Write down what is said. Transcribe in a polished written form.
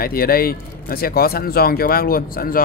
Đấy, thì ở đây nó sẽ có sẵn gioăng cho bác luôn, sẵn gioăng.